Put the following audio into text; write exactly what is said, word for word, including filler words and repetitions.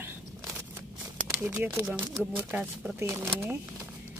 Jadi aku gemburkan seperti ini.